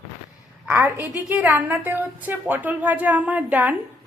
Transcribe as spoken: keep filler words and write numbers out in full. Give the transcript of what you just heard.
আর এদিকে রান্নাতে হচ্ছে পটল ভাজা আমার ডান।